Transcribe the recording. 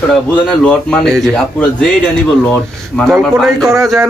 বুঝে না লট মানে কি, আপুরা যেইটা নিব লট, মানে কল্পনাই করা যায়।